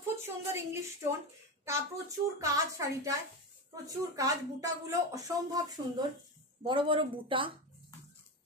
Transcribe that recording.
খুব সুন্দর English tone, তা প্রচুর কাজ শাড়িটায়, প্রচুর কাজ, বুটাগুলো অসম্ভব সুন্দর, বড় বড় বুটা।